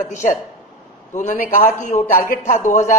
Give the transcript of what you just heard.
तो उन्होंने कहा कि वो टारगेट था।